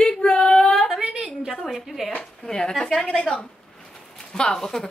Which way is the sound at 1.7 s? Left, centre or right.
Centre.